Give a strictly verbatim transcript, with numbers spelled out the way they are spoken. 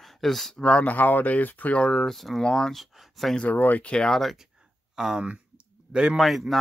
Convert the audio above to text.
Is around the holidays, pre-orders, and launch. Things are really chaotic. Um, they might not.